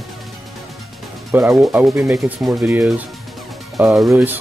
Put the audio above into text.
But I will be making some more videos really